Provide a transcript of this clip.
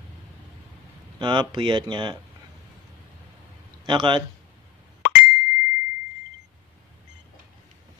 Ah, puyat nga. Lakad.